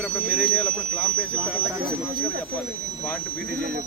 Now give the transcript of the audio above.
అప్పుడు మీరేం చేయాలి? అప్పుడు క్లాంప్ వేసి ప్యాడ్లకి వేసి మాస్టర్ గారు చెప్పాలి పాయింట్ బీటీ.